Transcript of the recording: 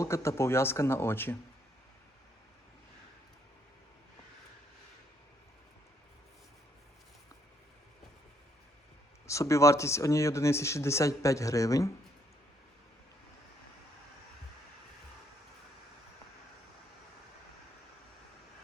Та пов'язка на очі. Собівартість однієї одиниці 65 гривень.